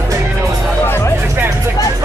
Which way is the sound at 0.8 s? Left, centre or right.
Left.